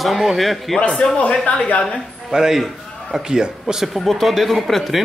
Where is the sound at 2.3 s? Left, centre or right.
Centre.